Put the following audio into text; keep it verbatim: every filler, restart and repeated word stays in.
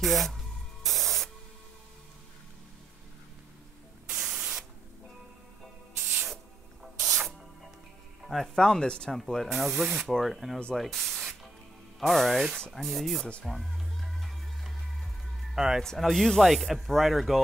Here. And I found this template and I was looking for it and I was like, all right, I need to use this one. All right, and I'll use like a brighter gold.